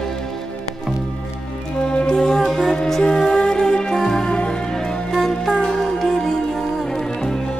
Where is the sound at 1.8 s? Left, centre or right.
Left.